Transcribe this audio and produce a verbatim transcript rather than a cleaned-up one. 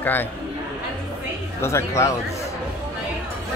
Sky. Those are clouds.